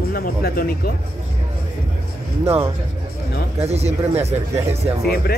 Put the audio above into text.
¿Un amor platónico? No. ¿No? Casi siempre me acerqué a ese amor. ¿Siempre?